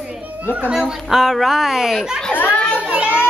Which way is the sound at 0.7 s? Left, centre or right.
Centre.